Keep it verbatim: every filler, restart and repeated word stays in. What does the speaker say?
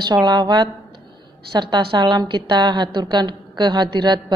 Sholawat serta salam kita haturkan kehadirat.